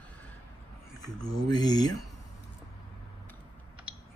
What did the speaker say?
We could go over here.